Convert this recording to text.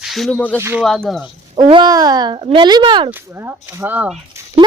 પેલું મગજમાં વાગે. વાહ, મેલી માર. હા.